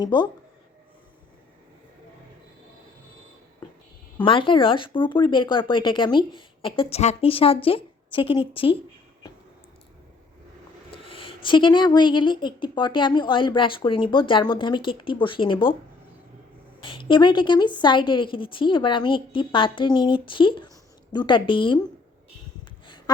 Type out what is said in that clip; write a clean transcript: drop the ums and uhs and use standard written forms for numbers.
নিব। মালটার রস পুরোপুরি বের করার পর এটাকে আমি একটা ছাঁকনির সাহায্যে ছেঁকে নিচ্ছি। ছেঁকে নেওয়া হয়ে গেলে একটি পটে আমি অয়েল ব্রাশ করে নিব, যার মধ্যে আমি কেকটি বসিয়ে নেব। এবার এটাকে আমি সাইডে রেখে দিচ্ছি। এবার আমি একটি পাত্রে নিয়ে নিচ্ছি দুটা ডিম।